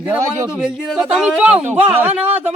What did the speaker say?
તું વેલજીને તો તમે ચો ઊંઘો આવા નવા.